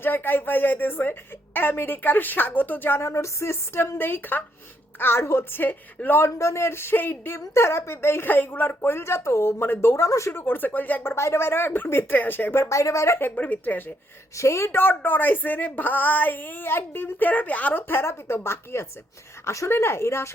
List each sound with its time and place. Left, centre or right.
0.0 s speech: left
3.0 s a woman's voice: left
6.2 s a woman's voice: left
10.1 s speech: left
10.3 s speech: left
11.1 s speech: left
12.6 s speech: left
13.1 s speech: left
14.3 s speech: left
17.8 s a woman's voice: left